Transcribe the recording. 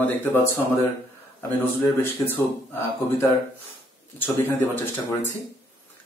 দেখতে পাচ্ছ আমি নজরুলের বেশ কিছু কবিতার ছবি এখানে দেওয়ার চেষ্টা করেছি।